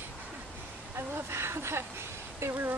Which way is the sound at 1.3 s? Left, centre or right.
Right.